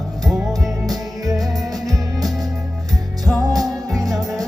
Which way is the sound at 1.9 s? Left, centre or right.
Right.